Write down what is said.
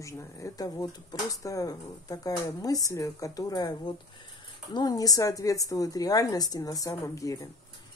Это вот просто такая мысль, которая вот, ну, не соответствует реальности на самом деле.